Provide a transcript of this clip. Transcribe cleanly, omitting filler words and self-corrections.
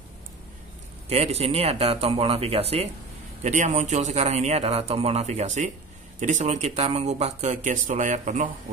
Oke, di sini ada tombol navigasi. Jadi yang muncul sekarang ini adalah tombol navigasi. Jadi sebelum kita mengubah ke gestur layar penuh,